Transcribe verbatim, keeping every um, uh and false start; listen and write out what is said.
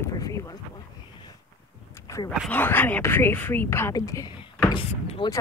For free waterfall. Free ruffle. I mean, a free free pop. Looks.